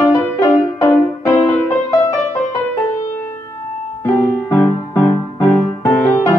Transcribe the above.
(no speech)